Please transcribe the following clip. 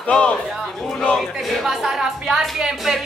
2, 1. Viste que vas a rapear bien, pero